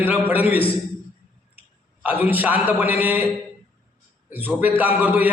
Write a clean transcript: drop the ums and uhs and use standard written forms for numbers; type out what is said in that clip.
फडणवीस अजून शांतपणे झोपेत काम करतो.